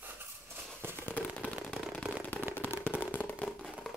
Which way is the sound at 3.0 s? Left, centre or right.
Left.